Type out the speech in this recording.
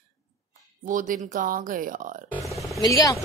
वो दिन कहाँ गए यार। मिल गया?